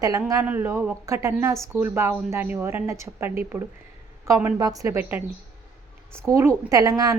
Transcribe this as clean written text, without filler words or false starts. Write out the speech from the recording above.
తెలంగాణలో ఒక్కటన్నా స్కూల్ బాగుందా అని ఎవరన్నా చెప్పండి. ఇప్పుడు కామెంట్ బాక్స్లో పెట్టండి. స్కూలు తెలంగాణ.